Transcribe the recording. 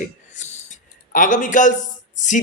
আগামীকাল।